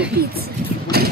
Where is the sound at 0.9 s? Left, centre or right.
Right.